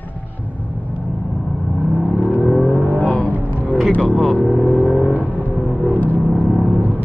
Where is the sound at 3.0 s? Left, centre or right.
Left.